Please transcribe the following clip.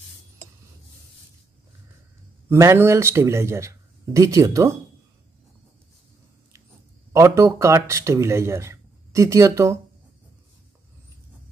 Manual stabiliser, দ্বিতীয়ত auto cut stabiliser, তৃতীয়ত।